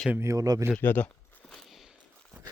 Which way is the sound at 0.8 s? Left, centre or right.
Left.